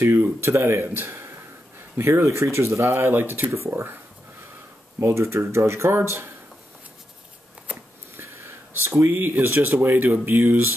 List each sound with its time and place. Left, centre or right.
0.2 s speech: right
3.6 s speech: right
5.0 s speech: right
8.8 s speech: right
9.1 s speech: right